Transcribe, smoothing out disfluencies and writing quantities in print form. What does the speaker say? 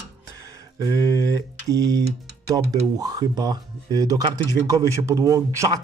I to był chyba do karty dźwiękowej się podłącza.